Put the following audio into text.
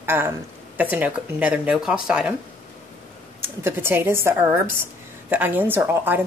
That's another no-cost item. The potatoes, the herbs, the onions are all items.